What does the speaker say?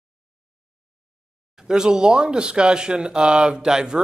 There's a long discussion of diverse.